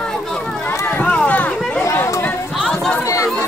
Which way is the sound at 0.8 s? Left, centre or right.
Left.